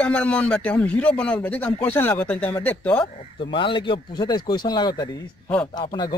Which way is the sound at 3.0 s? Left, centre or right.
Left.